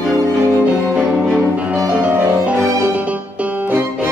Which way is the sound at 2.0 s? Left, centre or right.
Centre.